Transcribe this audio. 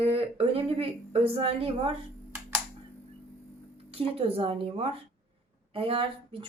Önemli bir özelliği var. Kilit özelliği var. Eğer bir